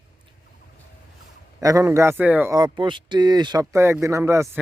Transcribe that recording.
এখন গাছে অপুষ্টি সপ্তাহে একদিন আমরা।